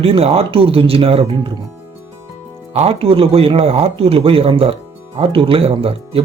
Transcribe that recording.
திடீர்னு ஆற்றூர் துஞ்சினார் அப்படின்னு இருக்கும். ஆற்றூரில் போய் என்னடா ஆற்றூரில் போய் இறந்தார், ஆற்றூரில் இறந்தார்.